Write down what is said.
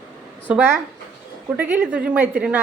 सुबा, कुठे गेली तुझी मैत्रीण?